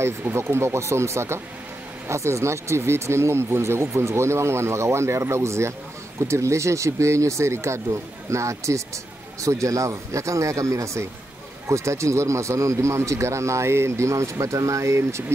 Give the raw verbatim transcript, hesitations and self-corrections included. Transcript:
Live kubva kumba kwaSomusaka. Asi Nash T V tine mumwe mubvunzo wekubvunzwawo nevamwe vanhu vakawanda yaroda kuziva Kuti relationship yenyu seRicardo naartist Soul Jah Love yakanga yakamira sei, because tachinzwa Kuti mazuva ano ndima muchigara naye, ndima muchibata naye.